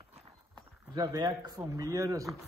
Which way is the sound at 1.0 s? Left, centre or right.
Centre.